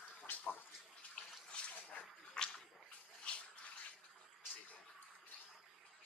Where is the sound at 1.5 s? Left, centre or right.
Left.